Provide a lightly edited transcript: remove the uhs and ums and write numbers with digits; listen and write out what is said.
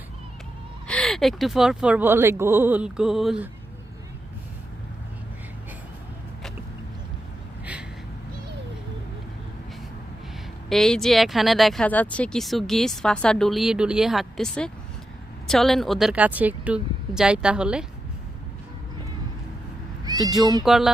একটু পর পর বলে গোল গোল। এই যে এখানে দেখা যাচ্ছে কিছু গিস পাছা ডুলিয়ে ডুলিয়ে হাঁটতেছে। চলেন ওদের কাছে একটু যাই তাহলে, একটু জুম করলাম।